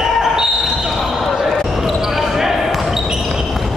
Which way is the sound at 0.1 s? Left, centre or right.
Centre.